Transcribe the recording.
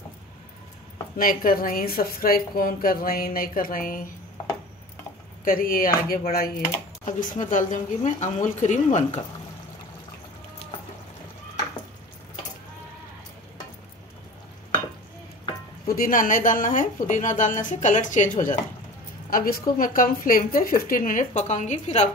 नहीं कर रही, सब्सक्राइब कौन कर रही, नहीं कर रही, करिए, आगे बढ़ाइए। अब इसमें डाल दूंगी मैं अमूल क्रीम 1 कप। पुदीना नहीं डालना है, पुदीना डालने से कलर चेंज हो जाता है। अब इसको मैं कम फ्लेम पे 15 मिनट पकाऊंगी, फिर आप।